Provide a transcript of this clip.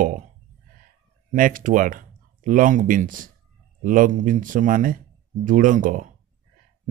Next word, long beans. Long beans ମାନେ ଝୁଡ଼ଙ୍ଗ।